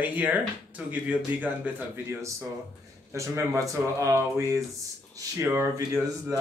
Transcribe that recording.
Here to give you bigger and better videos, so just remember to always share our videos,